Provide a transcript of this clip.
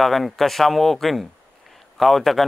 Kak en kasamwohkin kaudok en.